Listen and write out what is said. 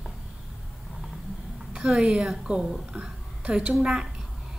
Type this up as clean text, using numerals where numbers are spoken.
Thời cổ, thời trung đại.